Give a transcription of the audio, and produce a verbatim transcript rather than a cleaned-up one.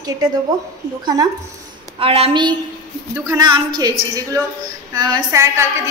কেটে দেবো দুখানা। আর আমি দুখানা আম খেয়েছি, যেগুলো স্যার কালকে।